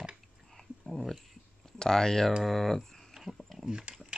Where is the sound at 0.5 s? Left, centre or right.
Centre.